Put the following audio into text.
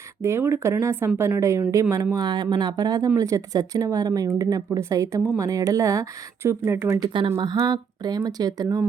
దేవుడు కరుణా సంపన్నుడై ఉండి మనము మన అపరాధముల చేత చచ్చిన వారమై ఉండినప్పుడు సైతము మన ఎడల చూపినటువంటి తన మహా ప్రేమ చేతను.